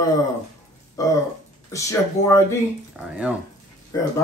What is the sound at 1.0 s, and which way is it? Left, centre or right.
Speech, centre.